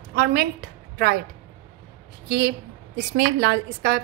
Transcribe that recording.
और mint tried, ये इसमें इसका।